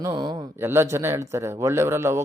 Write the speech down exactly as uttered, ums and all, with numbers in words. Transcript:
ಎಲ್ಲ ಜನ ಹೇಳ್ತಾರೆ, ಒಳ್ಳೆಯವರೆಲ್ಲ.